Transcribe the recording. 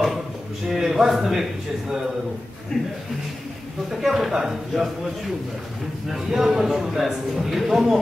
Чи вас не виключать з ЛРУ? Ну таке питання. Я плачу. Я плачу внески. І тому.